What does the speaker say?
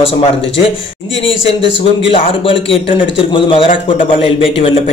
மோசமாக இருந்துச்சு. இந்திய அணியை சேர்ந்த சுப்மன் கில் 6 பாலுக்கு 8 ரன் அடிச்சிருக்கும் போது மகராஜ் போட்ட பால்ல எல்பிடி வெளில.